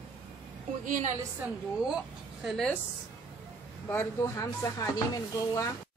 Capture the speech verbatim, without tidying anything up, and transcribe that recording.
وجينا للصندوق خلص، برضو همسح عليه من جوه.